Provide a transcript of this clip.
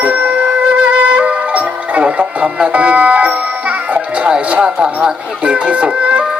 ผัวต้องทำหน้าที่ ของชายชาติทหารให้ดีที่สุด